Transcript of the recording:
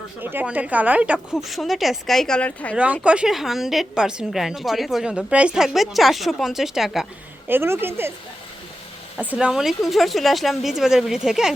এটা একটা কালার, এটা খুব সুন্দর একটা স্কাই কালার থাকবে। রং কষের 100% গ্যারান্টি, বডি পর্যন্ত। প্রাইস থাকবে 450 টাকা। এগুলো কিন্তু। আসসালামু আলাইকুম স্যার, চলে আসলাম বীজ বাজার বিডি থেকে।